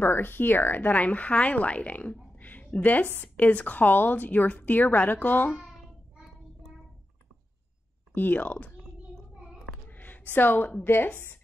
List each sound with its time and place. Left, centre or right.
0.0 s speech: left
8.1 s speech: left
9.4 s child singing: centre
9.8 s a sound: left
10.8 s speech: left